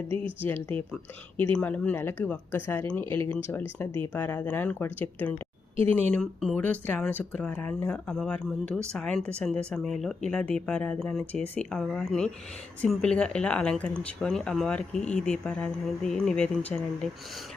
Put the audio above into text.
ఇది జలదీపం. ఇది మనం నెలకు ఒక్కసారి వెలిగించవలసిన దీపారాధన అని కూడా చెప్తుంటాం. ఇది నేను మూడో శ్రావణ శుక్రవారాన్ని అమ్మవారి ముందు సాయంత్రం సంధ్య సమయంలో ఇలా దీపారాధన చేసి అమ్మవారిని సింపుల్గా ఇలా అలంకరించుకొని అమ్మవారికి ఈ దీపారాధన అనేది నివేదించానండి.